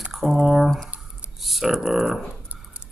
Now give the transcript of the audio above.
Core server.